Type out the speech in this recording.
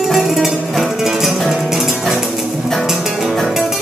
(no speech)